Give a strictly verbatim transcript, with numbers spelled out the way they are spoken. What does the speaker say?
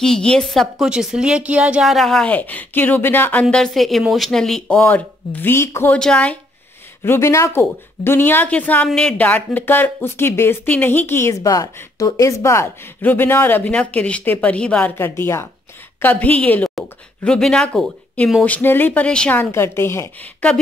कि ये सब कुछ इसलिए किया जा रहा है कि रुबीना अंदर से इमोशनली और वीक हो जाए। रुबीना को दुनिया के सामने डांट कर उसकी बेइज्जती नहीं की इस बार, तो इस बार रुबीना और अभिनव के रिश्ते पर ही वार कर दिया। कभी ये लोग रुबीना को इमोशनली परेशान करते हैं, कभी।